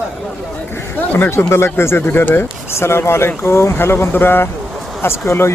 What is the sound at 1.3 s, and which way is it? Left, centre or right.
Speech, left.